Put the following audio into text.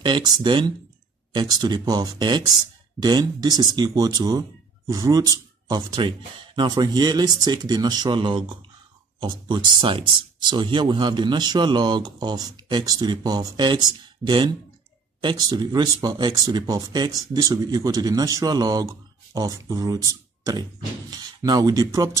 X, then x to the power of x, then this is equal to root of 3. Now from here, let's take the natural log of both sides. So here we have the natural log of x to the power of x, then x to the raised power x to the power of x. This will be equal to the natural log of root 3. Now with the property